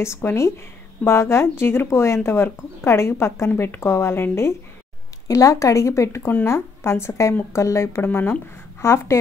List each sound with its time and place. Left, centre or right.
0.0 s speech: left